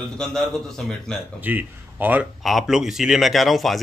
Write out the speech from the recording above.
दुकानदार को तो समेटना है जी। और आप लोग इसीलिए मैं कह रहा हूँ।